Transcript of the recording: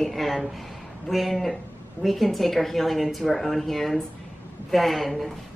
And when we can take our healing into our own hands, then